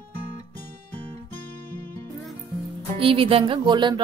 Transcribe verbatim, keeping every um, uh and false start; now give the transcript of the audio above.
ఈ విధంగా గోల్డెన్.